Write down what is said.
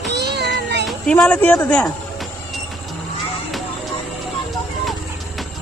तिमीलाई दियो त त्यहाँ।